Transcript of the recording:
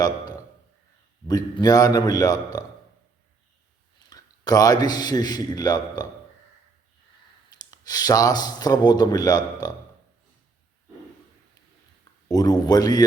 വിജ്ഞാനമില്ലാത്ത, കാര്യശേഷി ഇല്ലാത്ത, ശാസ്ത്രബോധമില്ലാത്ത ഒരു വലിയ.